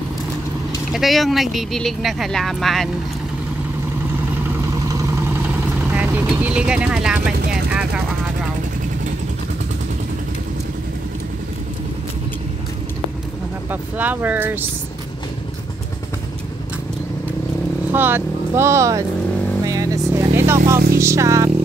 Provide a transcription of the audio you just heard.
Ito yung nagdidilig ng halaman. Dinidiligan ng halaman yan araw-araw. Mga pa-flowers. Hot bun. May ano sila. Ito, coffee shop.